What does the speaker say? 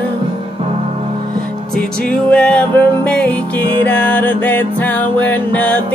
Did you ever make it out of that town where nothing